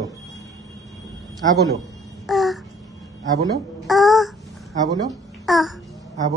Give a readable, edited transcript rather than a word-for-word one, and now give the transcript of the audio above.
आ बोलो, आ बोलो, आ बोलो, आ।